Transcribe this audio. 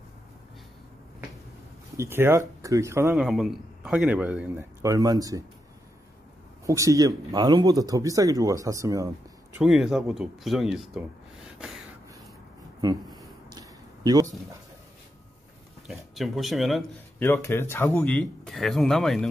이 계약 그 현황을 한번 확인해 봐야 되겠네. 얼마인지. 혹시 이게 10,000원보다 더 비싸게 주고 샀으면 종이 회사하고도 부정이 있었던. 이거습니다. 네, 지금 보시면은 이렇게 자국이 계속 남아있는.